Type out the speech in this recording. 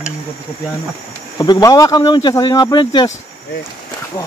Kopi-kopi anu. Kopi ke bawah kan kamu, Ces, lagi ngapain, Ces?